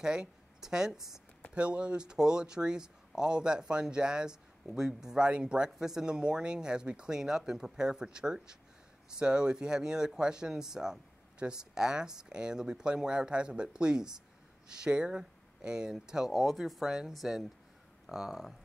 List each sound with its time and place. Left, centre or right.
0.0 s speech: centre
1.5 s speech: right; by 18.5 s centre